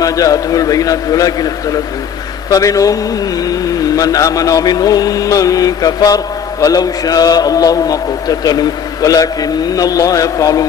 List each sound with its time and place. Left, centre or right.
0.0 s speech: left